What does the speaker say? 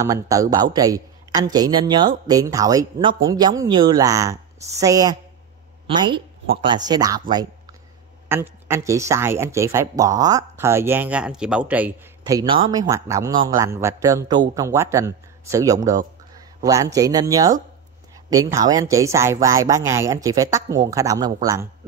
Mình tự bảo trì. Anh chị nên nhớ, điện thoại nó cũng giống như là xe máy hoặc là xe đạp vậy. Anh chị xài, anh chị phải bỏ thời gian ra anh chị bảo trì thì nó mới hoạt động ngon lành và trơn tru trong quá trình sử dụng được. Và anh chị nên nhớ, điện thoại anh chị xài vài ba ngày anh chị phải tắt nguồn khởi động lại một lần.